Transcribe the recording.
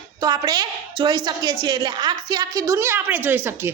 તો આપણે જોઈ શકીએ છીએ. એટલે આંખથી આખી દુનિયા આપણે જોઈ શકીએ.